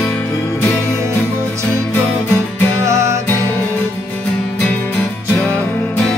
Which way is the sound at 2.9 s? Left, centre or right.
Right.